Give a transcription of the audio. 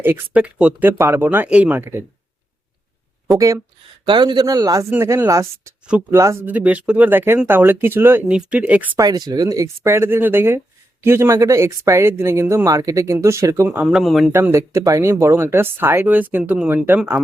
Expect করতে পারবো না এই মার্কেটে। ওকে, কারণ যদি আপনার লাস্ট দিন দেখেন, লাস্ট যদি বৃহস্পতিবার দেখেন, তাহলে কি ছিল? নিফটির এক্সপায়ারি ছিল। কিন্তু এক্সপায়ারি দিন যদি দেখেন কি হচ্ছে মার্কেটে, এক্সপায়ারির দিনে কিন্তু মার্কেটে কিন্তু সেরকম আমরা মোমেন্টাম দেখতে পাইনি, বরং একটা সাইডওয়েজ কিন্তু মোমেন্টাম।